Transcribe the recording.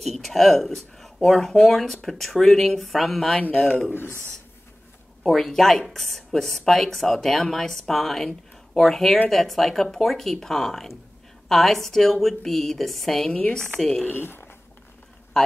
Toes, or horns protruding from my nose, or yikes with spikes all down my spine, or hair that's like a porcupine, I still would be the same you see. I